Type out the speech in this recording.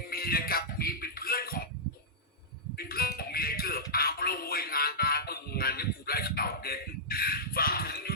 เมียกับมีเป็นเพื่อนของ เมียเกือบเอาแล้วเว้ยงานมึงงานนี้กูได้ข่าวเด่น ฝากถึง